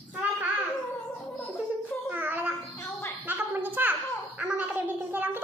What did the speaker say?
நல்லா இருக்கா? அவ்வளோதான். மேக்கப் முடிஞ்சிச்சா? அம்மா மேக்கப் எப்படி இருக்குன்னு கேளு.